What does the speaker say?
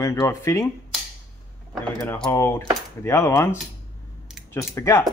Worm drive fitting, and we're going to hold with the other ones just the gut.